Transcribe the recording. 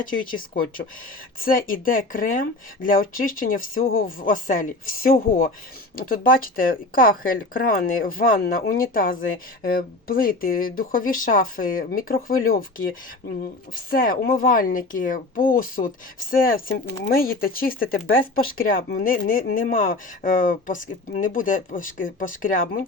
Скотчу. Це іде крем для очищення всього в оселі. Всього. Тут бачите, кахель, крани, ванна, унітази, плити, духові шафи, мікрохвильовки, все, умивальники, посуд, все миєте, чистите без пошкряб, не буде пошкрябань.